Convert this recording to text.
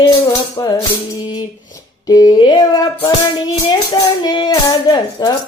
પડી, ટેવ પડી રે તને આદત.